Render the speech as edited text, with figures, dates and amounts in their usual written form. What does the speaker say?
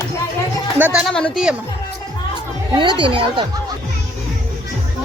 తనమ్మ, నువ్వు తీయమ్మా, నువ్వు తిని వెళ్తాం.